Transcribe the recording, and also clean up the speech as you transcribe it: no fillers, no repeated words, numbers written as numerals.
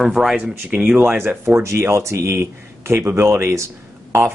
Verizon, but you can utilize that 4G LTE capabilities off